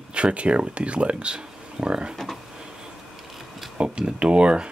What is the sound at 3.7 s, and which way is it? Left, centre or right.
Speech, right.